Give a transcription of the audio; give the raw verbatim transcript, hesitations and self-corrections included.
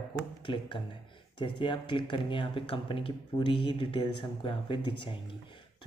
आपको क्लिक करना है। जैसे आप क्लिक करेंगे यहाँ पे कंपनी की पूरी ही डिटेल्स हमको यहाँ पे दिख जाएंगी। तो।